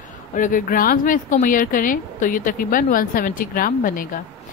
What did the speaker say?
और अगर ग्राम्स में इसको मेजर करें तो ये तकरीबन 170 ग्राम बनेगा।